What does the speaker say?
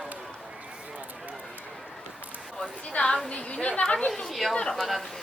멋지다. 근데 윤희는 하기 좀 힘들어. 말하는.